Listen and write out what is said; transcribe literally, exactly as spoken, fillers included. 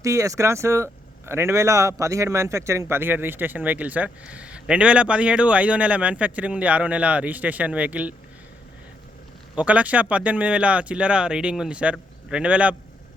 S-Cross రెండు వేల పదిహేడు మ్యానుఫ్యాక్చరింగ్, పదిహేడు registration vehicle sir. రెండు వేల పదిహేడు ఐదో నెల మ్యానుఫ్యాక్చరింగ్ ఉంది, ఆరో నెల రిజిస్ట్రేషన్ వెహికల్. ఒక లక్ష పద్దెనిమిది వేల చిల్లర రీడింగ్ ఉంది సార్. రెండు వేల.